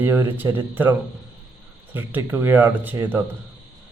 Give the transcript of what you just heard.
വലിയൊരു ചരിത്രം സൃഷ്ടിക്കുകയാണ് ചെയ്തത്.